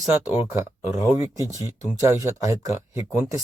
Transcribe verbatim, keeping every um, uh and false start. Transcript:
सात ओळखा राहू व्यक्तीची तुमच्या आयुष्यात आहेत का? हे कोणते?